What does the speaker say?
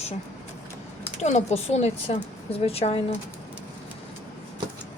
Воно посунеться, звичайно.